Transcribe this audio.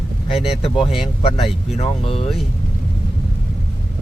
ใครแน่แต่บ่แหงปานใดพี่น้องเอ้ย